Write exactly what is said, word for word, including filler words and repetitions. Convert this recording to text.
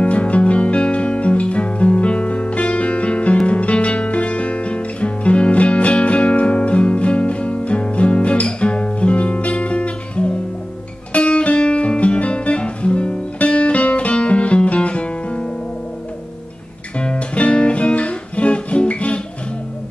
(no speech)